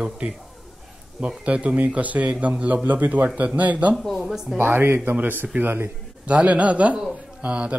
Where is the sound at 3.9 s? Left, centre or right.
Centre.